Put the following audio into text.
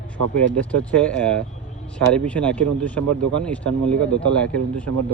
শপের অ্যাড্রেসটা হচ্ছে শাড়ি ভিশন 1-29 নম্বর দোকান, ইস্টার্ন মল্লিকা দোতলা 1-29 নম্বর।